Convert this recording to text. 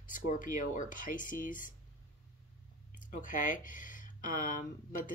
Scorpio, or Pisces. Okay. But